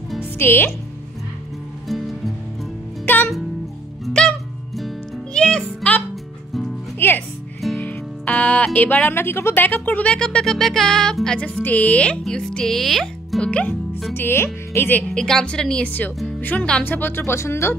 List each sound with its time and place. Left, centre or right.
0.4 s speech: left
1.9 s music: centre
4.1 s music: centre
4.7 s music: centre
5.3 s music: centre
7.0 s music: left
9.0 s speech: left
10.1 s speech: centre
11.3 s speech: centre
13.4 s speech: left
14.1 s speech: left
15.1 s speech: centre
16.3 s speech: left
17.3 s speech: left